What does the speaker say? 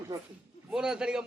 மூணாவது தனிக்க.